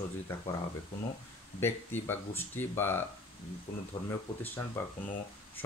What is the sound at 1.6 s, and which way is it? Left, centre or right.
Speech, centre.